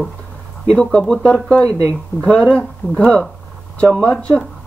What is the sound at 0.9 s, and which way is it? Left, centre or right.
Speech, centre.